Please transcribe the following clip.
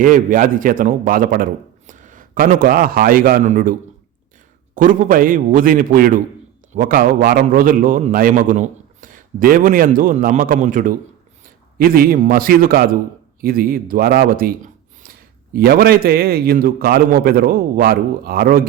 ఏ వ్యాధి చేతను బాధపడరు. కనుక హాయిగా నుండు. కురుపుపై ఊదిని పూయుడు. ఒక వారం రోజుల్లో నయమగును. దేవుని యందు నమ్మకముంచుడు. ఇది మసీదు కాదు, ఇది ద్వారావతి. ఎవరైతే ఇందు కాలు మోపెదరో వారు ఆరోగ్య.